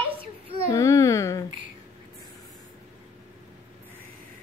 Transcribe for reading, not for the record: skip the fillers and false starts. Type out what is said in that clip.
Mmm.